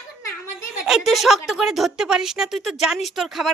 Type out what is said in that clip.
এই তুই শক্ত করে ধরতে পারিস না, তুই তো জানিস তোর খাবার।